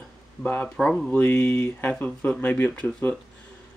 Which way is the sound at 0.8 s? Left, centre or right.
Centre.